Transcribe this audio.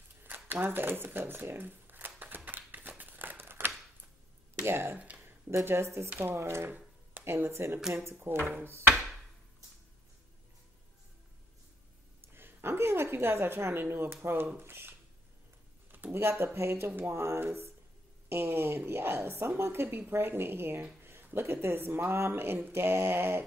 Why is the Ace of Cups here? Yeah, the Justice card and the Ten of Pentacles. I'm getting like you guys are trying a new approach. We got the Page of Wands, and yeah, someone could be pregnant here. Look at this, mom and dad.